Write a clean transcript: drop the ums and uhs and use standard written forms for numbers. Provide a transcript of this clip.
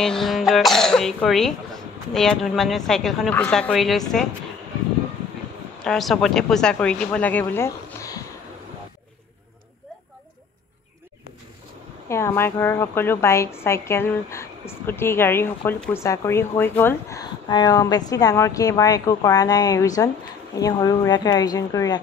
হেৰি কৰি এয়া ধুন মানুহে চাইকেলখনো পূজা কৰি লৈছে। তাৰ চবতে পূজা কৰি দিব লাগে বোলে। এয়া আমাৰ ঘৰৰ সকলো bike, cycle, scooty, গাড়ী সকলো পূজা কৰি হৈ গ'ল। আৰু বেছি ডাঙৰকৈ এইবাৰ একো কৰা নাই আয়োজন, এনেই সৰু সুৰাকৈ আয়োজন কৰি।